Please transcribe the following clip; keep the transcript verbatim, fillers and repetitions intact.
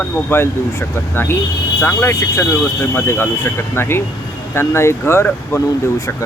Mobile देऊ शकत नाही, चांगल्या शिक्षण व्यवस्थेमध्ये घालू शकत नाही, त्यांना एक घर बनवून देऊ शकत.